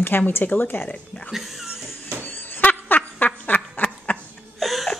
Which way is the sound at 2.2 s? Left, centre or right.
Left.